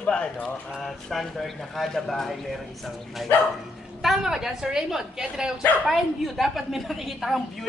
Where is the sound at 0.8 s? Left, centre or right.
Centre.